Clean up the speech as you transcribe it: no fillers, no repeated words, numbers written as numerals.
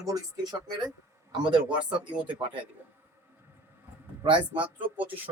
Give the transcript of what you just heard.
Screenshot মেরে আমাদের WhatsApp ইমোতে পাঠিয়ে দিবেন। প্রাইস মাত্র 2500।